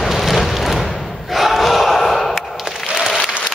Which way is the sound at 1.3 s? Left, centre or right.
Centre.